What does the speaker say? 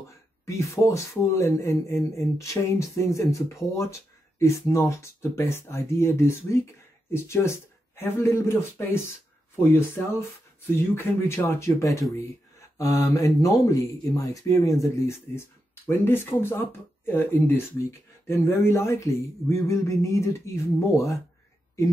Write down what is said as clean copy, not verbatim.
Be forceful and change things and support is not the best idea this week. It's just have a little bit of space for yourself so you can recharge your battery. And normally, in my experience at least, is when this comes up in this week, then very likely we will be needed even more in